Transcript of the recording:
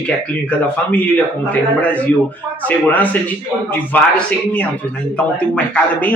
Que é a clínica da família, como tem no Brasil, segurança de vários segmentos, né? Então o mercado é bem